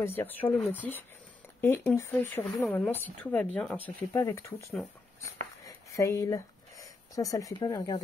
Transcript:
Choisir sur le motif. Et une feuille sur deux, normalement, si tout va bien. Alors, ça ne le fait pas avec toutes, non. Fail. Ça, ça le fait pas, mais regardez.